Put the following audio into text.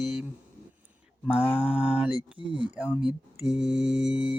Maliki yaumiddin.